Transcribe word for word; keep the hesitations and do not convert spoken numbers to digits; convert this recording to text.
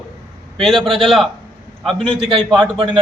పేద ప్రజల అభ్యున్నతికై పాటుపడిన.